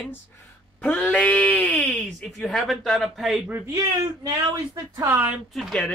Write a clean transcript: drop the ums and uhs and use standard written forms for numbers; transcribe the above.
Please, if you haven't done a paid review, now is the time to get